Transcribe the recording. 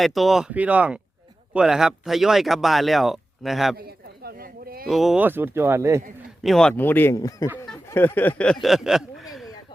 ตัวพี่น้อง พวกแหละครับทยอยกลับบ้านแล้วนะครับ โอ้สุดยอดเลย มีหอดหมูเด้ง